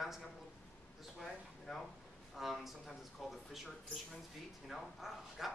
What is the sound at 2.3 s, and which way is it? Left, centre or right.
Speech, centre.